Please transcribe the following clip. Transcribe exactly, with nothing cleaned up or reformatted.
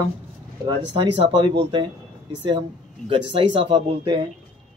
हम राजस्थानी साफा भी बोलते हैं, इसे हम गजसाई साफा बोलते हैं।